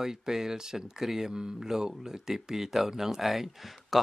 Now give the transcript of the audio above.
យពេលសង្គ្រាមលោកលើកទី2ទៅនឹងឯងក៏។